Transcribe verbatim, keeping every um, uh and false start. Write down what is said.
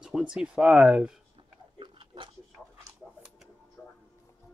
twenty-five.